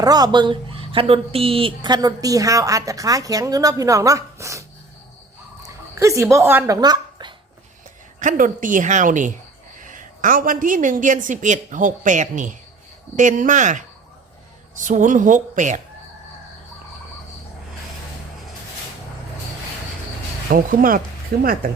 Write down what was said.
รอเบิงคันดนตรีฮาวอาจจะขาแข็งอยู่เนาะพี่น้องเนาะ คือสีบ่อ่อนดอกเนาะ คันดนตรีฮาวนี่ เอาวันที่ 1 เดือน 11 68 นี่ เด่นมา 068 เอาคือมาตั้ง